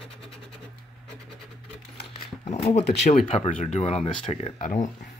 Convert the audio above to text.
I don't know what the chili peppers are doing on this ticket. I don't.